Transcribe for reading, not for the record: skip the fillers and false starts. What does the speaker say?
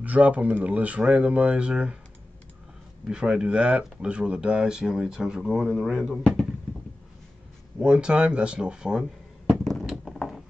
Drop them in the list randomizer. Before I do that, let's roll the die, see how many times we're going in the random. One time, that's no fun.